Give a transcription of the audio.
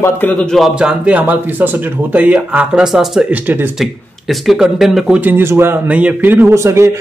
बात करें तो जो आप जानते हैं हमारा तीसरा सब्जेक्ट होता ही है आंकड़ा शास्त्र, स्टेटिस्टिक। इसके कंटेंट में कोई चेंजेस हुआ नहीं है, फिर भी हो सके।